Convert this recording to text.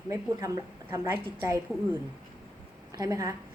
ไม่พูดทำร้ายจิตใจผู้อื่น ใช่ไหมคะ